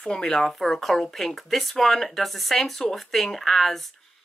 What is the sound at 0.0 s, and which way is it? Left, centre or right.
Speech, left.